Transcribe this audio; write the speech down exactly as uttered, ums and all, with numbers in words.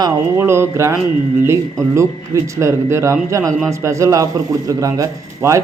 அவ்வளோ grand look ரிச்சில் இருக்குது. ரம்ஜான் அது மாதிரி ஸ்பெஷல் ஆஃபர் கொடுத்துருக்குறாங்க. வாய்ப்பு.